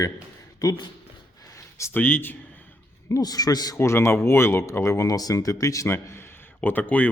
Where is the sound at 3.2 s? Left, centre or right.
Left.